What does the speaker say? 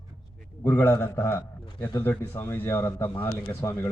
ಗುರುಗಳಾದಂತಹ ಎದ್ದಲದೊಡ್ಡಿ ಸ್ವಾಮೀಜಿ ಅವರಂಥ ಮಹಾಲಿಂಗ ಸ್ವಾಮಿಗಳು.